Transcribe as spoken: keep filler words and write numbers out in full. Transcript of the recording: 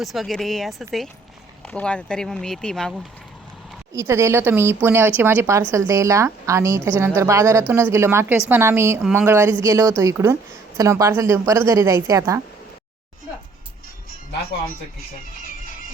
वगैरे असंच आहे. बघू आता तरी मम्मी येते मागून. इथं दिलं होतं मी पुण्याचे माझे पार्सल द्यायला आणि त्याच्यानंतर बाजारातूनच गेलो. मागच्या वेळेस पण आम्ही मंगळवारीच गेलो होतो इकडून. चला मग पार्सल देऊन परत घरी जायचं आहे आता. दाखव आमचं किचन.